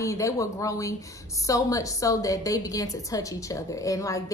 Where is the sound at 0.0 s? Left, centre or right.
Centre.